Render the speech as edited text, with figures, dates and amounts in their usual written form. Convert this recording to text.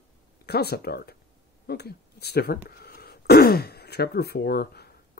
Concept art. Okay, it's different. Chapter 4.